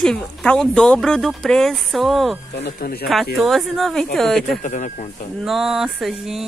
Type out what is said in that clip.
Tá o dobro do preço. Tô anotando já. R$ 14,98. Tá dando a conta. Nossa, gente.